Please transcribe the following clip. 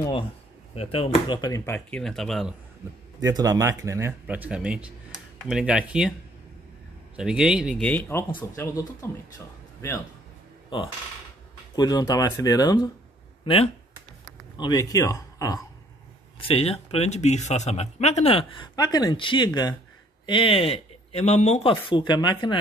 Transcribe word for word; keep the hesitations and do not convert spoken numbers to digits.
Ó, até um negócio para limpar aqui, né? Tava dentro da máquina, né? Praticamente. Vamos ligar aqui. Já liguei, liguei. Ó, o consumo já mudou totalmente, ó. Tá vendo? Ó. O cooler não tá mais acelerando, né? Vamos ver aqui, ó. Ó. Ou seja, problema de bicho só essa máquina. Máquina, máquina antiga é, é mamão com açúcar. Máquina